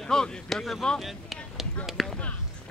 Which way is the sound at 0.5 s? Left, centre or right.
Centre.